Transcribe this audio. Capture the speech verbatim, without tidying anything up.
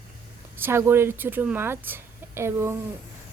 সাগরের ছোট মাছ এবং।